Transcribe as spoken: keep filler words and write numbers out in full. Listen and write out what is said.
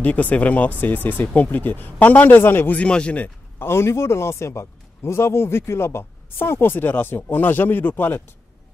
Dit que c'est vraiment c'est, c'est, c'est compliqué. Pendant des années, vous imaginez, au niveau de l'ancien bac, nous avons vécu là-bas sans considération. On n'a jamais eu de toilette.